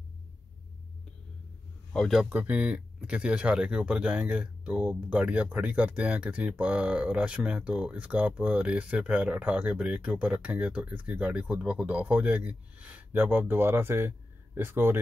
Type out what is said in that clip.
अब जब कभी किसी इशारे के ऊपर जाएंगे तो गाड़ी आप खड़ी करते हैं किसी रश में, तो इसका आप रेस से पैर उठा के ब्रेक के ऊपर रखेंगे तो इसकी गाड़ी खुद ब खुद ऑफ हो जाएगी। जब आप दोबारा से इसको।